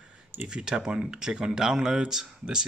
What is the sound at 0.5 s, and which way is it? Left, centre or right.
Speech, right.